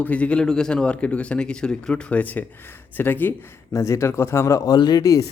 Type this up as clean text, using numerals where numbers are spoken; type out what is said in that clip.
Physical education, work এডুকেশানে কিছু recruit হয়েছে। সেটা কি না, যেটার কথা আমরা অলরেডি।